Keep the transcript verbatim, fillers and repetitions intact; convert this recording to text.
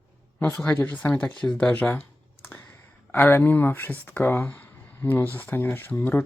No słuchajcie, czasami tak się zdarza, ale mimo wszystko no, zostanie naszym mruczkiem.